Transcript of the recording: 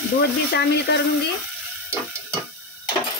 दूध भी शामिल करूँगी।